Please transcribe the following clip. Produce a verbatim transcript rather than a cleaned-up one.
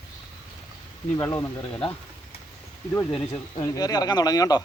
ഇനി വെള്ളമൊന്നും കയറുകയില്ല. ഇതുവഴി തേനീച്ച കയറി ഇറങ്ങാൻ തുടങ്ങി കണ്ടോ.